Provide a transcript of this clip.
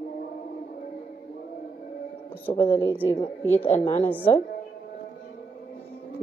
بصوا بدل يتقل معانا إزاي.